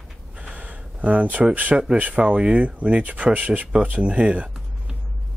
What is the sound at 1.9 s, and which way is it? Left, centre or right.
Speech, centre.